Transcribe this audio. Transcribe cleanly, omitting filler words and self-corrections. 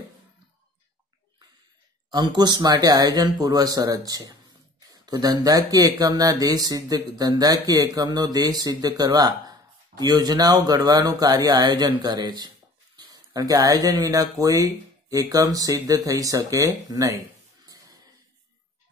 અંકુશ માટે આયોજન પૂર્વ શરત છે. તો ધંધાકીય એકમનો ધ્યેય સિદ્ધ કરવા યોજનાઓ ઘડવાનું કાર્ય આયોજન કરે છે, કારણ કે આયોજન વિના કોઈ એકમ સિદ્ધ થઈ શકે નહીં.